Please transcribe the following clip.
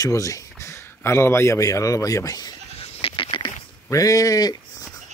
Si vols dir. Ara la vaig a ver, ara la vaig a ver. Bé!